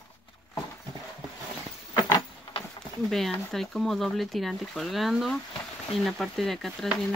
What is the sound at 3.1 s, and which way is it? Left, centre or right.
Speech, centre.